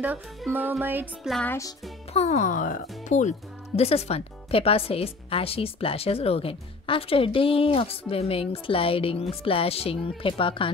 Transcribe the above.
The Mermaid Splash Pool. This is fun, Peppa says as she splashes Rogan. After a day of swimming, sliding, splashing, Peppa can't